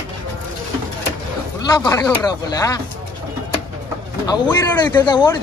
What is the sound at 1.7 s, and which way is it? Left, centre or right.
A man's voice, centre.